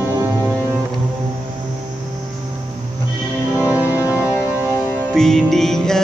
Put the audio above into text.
PDL.